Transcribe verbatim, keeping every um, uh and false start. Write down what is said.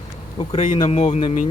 Україномовне меню.